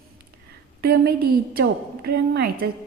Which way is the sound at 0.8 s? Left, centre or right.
Right.